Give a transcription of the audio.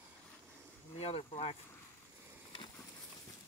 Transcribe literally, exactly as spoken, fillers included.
And the other black.